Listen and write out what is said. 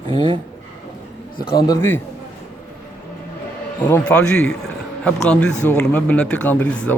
Sizi kandırdı. Orhan Falcı hep kandırıyor sizi oğlum. Hep milleti kandırıyor size.